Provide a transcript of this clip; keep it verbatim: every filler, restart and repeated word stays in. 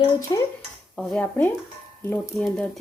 ગયો છે. હવે આપણે લોટની અંદરથી.